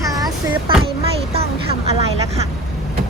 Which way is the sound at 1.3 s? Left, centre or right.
Right.